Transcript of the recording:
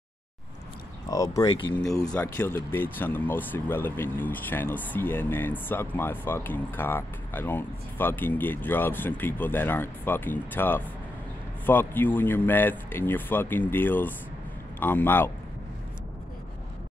Oh, breaking news. I killed a bitch on the most irrelevant news channel, CNN. Suck my fucking cock. I don't fucking get drugs from people that aren't fucking tough. Fuck you and your meth and your fucking deals. I'm out.